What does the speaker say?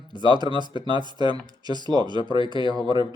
Завтра у нас 15 число, вже про яке я говорив.